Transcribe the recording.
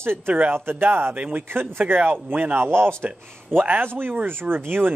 It throughout the dive, and we couldn't figure out when I lost it. Well, as we was reviewing